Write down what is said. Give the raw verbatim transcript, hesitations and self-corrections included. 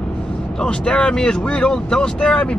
Don't stare at me, it's weird. Don't, don't stare at me.